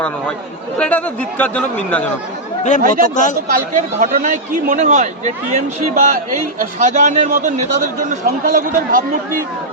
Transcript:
হয়, তো এটা তো ধিক্কারজনক, নিন্দাজনক। গতকালকের ঘটনায় কি মনে হয় যে টিএমসি বা এই শাহজাহানের মতো নেতাদের জন্য সংখ্যালঘুদের ভাবমূর্তি